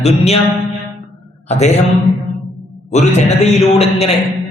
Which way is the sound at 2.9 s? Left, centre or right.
Left.